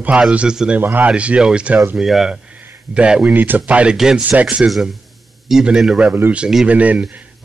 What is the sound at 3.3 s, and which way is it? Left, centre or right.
Speech, right.